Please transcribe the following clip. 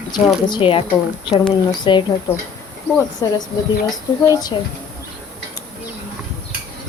જગ છે, આખો જર્મનનો સેટ હતો. બહુ જ સરસ બધી વસ્તુ હોય છે.